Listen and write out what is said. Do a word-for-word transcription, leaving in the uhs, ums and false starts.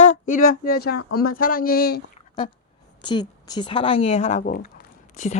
이리 와, 이리 와, 자, 엄마 사랑해. 어, 지, 지 사랑해 하라고. 지.